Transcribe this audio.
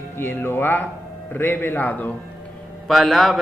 Quien lo ha revelado. Palabra.